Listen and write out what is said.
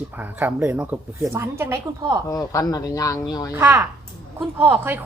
15 ค่ำเลยเนาะครับ เมื่อคืน ฝันจังไดคุณพ่อ เออ ฝันน่ะได้ย่างย่อย ค่ะ คุณพ่อค่อย